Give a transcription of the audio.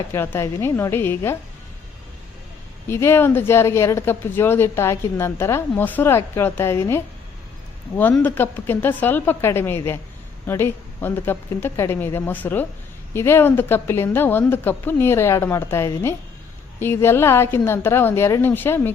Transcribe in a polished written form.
ಹಾಕ್ಕೊಳ್ತಾ ಇದ್ದೀನಿ. ನೋಡಿ, ಈಗ ಇದೇ ಒಂದು ಜಾರಿಗೆ 2 ಕಪ್ ಜೋಳದ ಹಿಟ್ಟು ಹಾಕಿದ ನಂತರ ಮೊಸರು ಹಾಕ್ಕೊಳ್ತಾ ಇದ್ದೀನಿ. 1 ಕಪ್ಗಿಂತ ಸ್ವಲ್ಪ ಕಡಿಮೆ ಇದೆ ನೋಡಿ, 1 ಕಪ್ಗಿಂತ ಕಡಿಮೆ ಇದೆ ಮೊಸರು. ಇದೇ ಒಂದು ಕಪ್ಪಿಲಿಂದ 1 ಕಪ್ಪು ನೀರು ಆ್ಯಡ್ ಮಾಡ್ತಾ ಇದ್ದೀನಿ. ಇದೆಲ್ಲ ಹಾಕಿದ ನಂತರ ಒಂದು 2 ನಿಮಿಷ.